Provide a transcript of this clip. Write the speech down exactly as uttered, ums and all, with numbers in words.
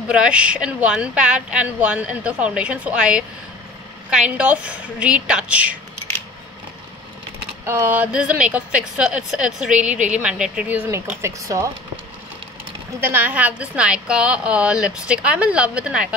Brush in one pad and one in the foundation, so I kind of retouch. Uh, this is a makeup fixer. It's it's really really mandatory to use a makeup fixer. Then I have this Nykaa uh, lipstick. I'm in love with the Nykaa.